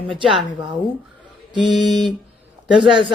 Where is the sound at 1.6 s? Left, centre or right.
Centre.